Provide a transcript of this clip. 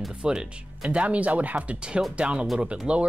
The footage. And that means I would have to tilt down a little bit lower.